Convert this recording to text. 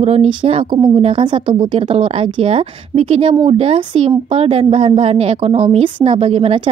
Browniesnya aku menggunakan satu butir telur aja. Bikinnya mudah, simple, dan bahan-bahannya ekonomis. Nah, bagaimana cara